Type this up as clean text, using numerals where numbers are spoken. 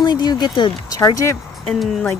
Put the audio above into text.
Only do you get to charge it and